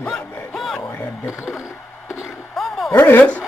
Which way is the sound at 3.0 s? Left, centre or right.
Left.